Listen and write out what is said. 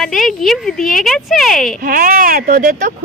আমাদের গিফট দিয়ে গেছে। হ্যাঁ, তোদের তো।